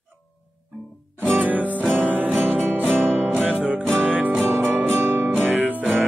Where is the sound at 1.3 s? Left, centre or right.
Right.